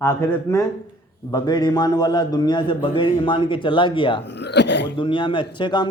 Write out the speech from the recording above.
आखिरत में बगैर ईमान वाला दुनिया से बगैर ईमान के चला गया, वो दुनिया में अच्छे काम।